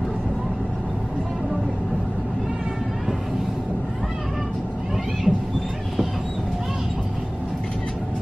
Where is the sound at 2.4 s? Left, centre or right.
Centre.